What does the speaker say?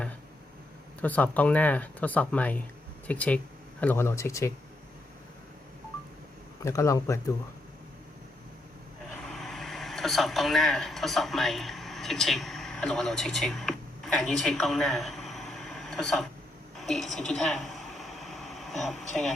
ทดสอบกล้องหน้า ทดสอบไมค์เช็คเช็คฮัลโหลฮัลโหลเช็คเช็ค แล้วก็ลองเปิดดู ทดสอบกล้องหน้า ทดสอบไมค์เช็คเช็คฮัลโหลฮัลโหลเช็คเช็คอันนี้เช็คกล้องหน้า ทดสอบ นี่ 0.5 นะครับ ใช้งาน